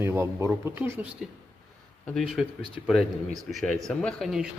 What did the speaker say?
Вал добору потужності на дві швидкості. Передній міст включається механічно.